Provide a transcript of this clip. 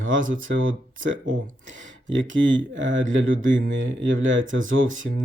Газу СО, який для людини є зовсім.